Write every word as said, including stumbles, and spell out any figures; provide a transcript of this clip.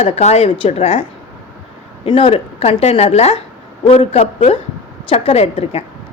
அதை காய வச்சிடுறேன். இன்னொரு கண்டெய்னரில் ஒரு கப்பு சர்க்கரை எடுத்திருக்கேன்.